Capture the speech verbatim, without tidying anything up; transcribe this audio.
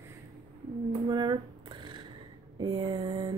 Whatever. And